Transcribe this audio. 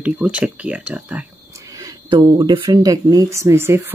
को चेक किया जाता है। तो डिफरेंट टेक्निक्स में से।